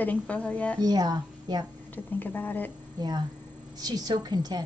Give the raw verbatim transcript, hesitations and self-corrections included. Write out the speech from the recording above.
Sitting for her yet. Yeah, yep, I have to think about it. yeah. She's so content.